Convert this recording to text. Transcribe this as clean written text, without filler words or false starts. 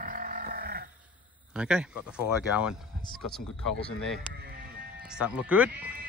Okay, got the fire going. It's got some good coals in there. It's starting to look good.